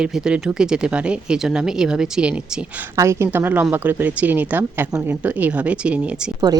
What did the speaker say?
এর ভেতরে ঢুকে যেতে পারে, এই জন্য আমি এভাবে চিড়ে নিচ্ছি। আগে কিন্তু আমরা লম্বা করে করে চিড়ে নিতাম, এখন কিন্তু এইভাবে চিড়ে নিয়েছি। পরে।